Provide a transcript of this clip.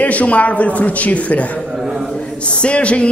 Seja uma árvore frutífera. Seja em